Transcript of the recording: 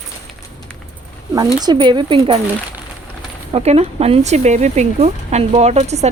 మంచి baby pink అండి, ఓకేనా? మంచి baby pink and border వచ్చేసరికి.